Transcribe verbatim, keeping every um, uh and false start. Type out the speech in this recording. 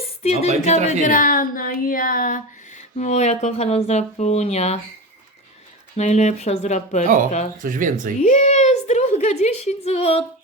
Jedynka Będzie trafienie. Wygrana, ja. Moja kochana zdrapunia. Najlepsza zdrapeczka. O, coś więcej. Jest, druga, dziesięć złotych.